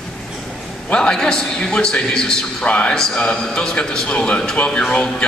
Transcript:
Well, I guess you would say he's a surprise. Bill's got this little 12-year-old guy.